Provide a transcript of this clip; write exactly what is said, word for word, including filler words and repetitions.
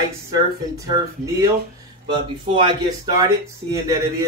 Surf and turf meal. But before I get started, seeing that it is